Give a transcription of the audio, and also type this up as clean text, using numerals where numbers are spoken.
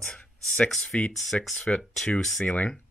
6 feet, 6 foot 2 ceiling.